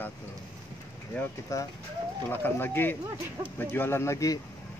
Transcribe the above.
Ayo kita tulakan lagi, berjualan lagi.